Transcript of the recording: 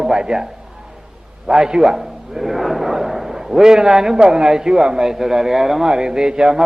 ပါကြဘာရှုရဝေဒနာနုပဿနာရှုရမယ်ဆိုတာဒကာဒကာမတွေသေချာမှ